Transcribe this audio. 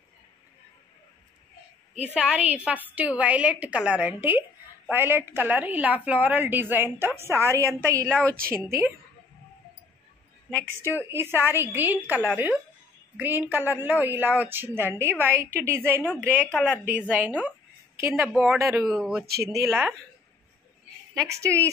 ఈ sorry first violet colour అండి. Violet colour ఇలా ఫ్లోరల్ డిజైన్తో శారీ అంతా ఇలా వచ్చింది. నెక్స్ట్ ఈ శారీ green colour, green కలర్లో ఇలా వచ్చిందండి. White design, grey colour design, కింద బోర్డరు వచ్చింది ఇలా. నెక్స్ట్ ఈ